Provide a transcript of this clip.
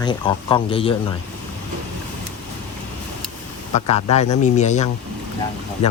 ให้ออกกล้องเยอะๆหน่อย ประกาศได้นะมีเมียยัง ยังครับ